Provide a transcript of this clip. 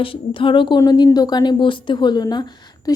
ধরো কোনো দিন দোকানে বসতে হলো না, তো।